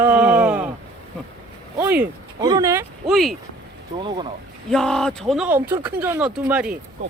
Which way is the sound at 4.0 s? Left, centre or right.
Centre.